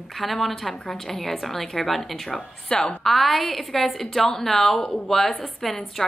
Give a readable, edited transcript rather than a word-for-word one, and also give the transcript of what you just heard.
Kind of on a time crunch and you guys don't really care about an intro. So I, if you guys don't know, was a spin instructor.